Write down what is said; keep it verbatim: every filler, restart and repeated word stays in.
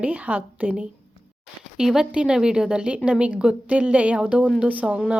ಹಾಕ್ತೀನಿ. ಇವತ್ತಿನ ವಿಡಿಯೋದಲ್ಲಿ ನಮಗೆ ಗೊತ್ತಿಲ್ಲದೆ ಯಾವುದೋ ಒಂದು ಸಾಂಗ್ನ.